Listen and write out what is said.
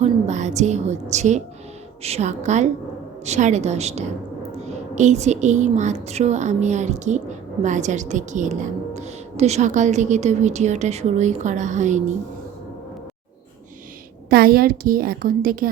এখন বাজে হচ্ছে সকাল 10:30। এই যে এই মাত্র আমি আর কি বাজার থেকে এলাম। তো সকাল থেকে তো ভিডিওটা শুরুই করা হয়নি, তাই আর কি এখন থেকে।